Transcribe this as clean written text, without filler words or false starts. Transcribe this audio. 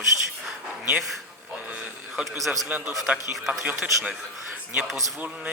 Niech choćby ze względów takich patriotycznych, nie pozwólmy.